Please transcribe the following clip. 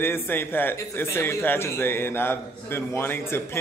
It is St. Patrick's Day, and I've been wanting to